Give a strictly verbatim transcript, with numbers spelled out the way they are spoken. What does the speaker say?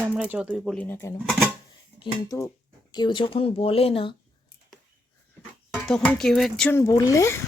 আমরা যতই বলি না কেন, কিন্তু কেউ যখন বলে না, তখন কেউ একজন বললে।